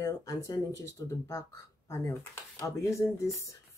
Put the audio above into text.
And 10 inches to the back panel. I'll be using this.